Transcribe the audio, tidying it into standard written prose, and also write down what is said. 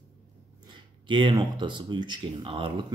G noktası bu üçgenin ağırlık